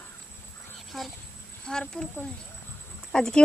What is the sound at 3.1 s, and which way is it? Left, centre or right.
Speech, centre.